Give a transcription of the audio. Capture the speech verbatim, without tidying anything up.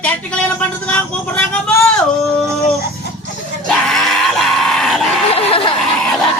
தேட்டு கல்யாணம் பண்றதுக்காக கூப்பிடுறாங்க அம்மா.